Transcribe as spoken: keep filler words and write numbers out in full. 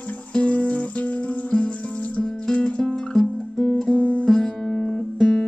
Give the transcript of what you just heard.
(no speech)